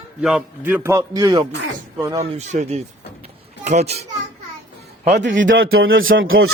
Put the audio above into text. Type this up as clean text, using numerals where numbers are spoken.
Ya bir patlıyor ya. Önemli bir şey değil. Kaç. Hadi Hidayet oynarsan koş.